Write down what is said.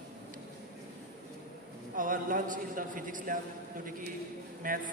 Our lunch in the physics lab, ଯେଉଁଠିକି maths.